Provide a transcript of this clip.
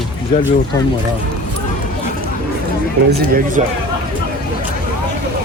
Güzel bir ortam var abi. Brezilya güzel.